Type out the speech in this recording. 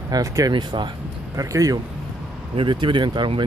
Al che mi fa: perché io, il mio obiettivo è diventare un